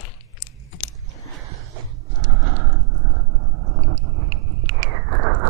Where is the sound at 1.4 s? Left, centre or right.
Right.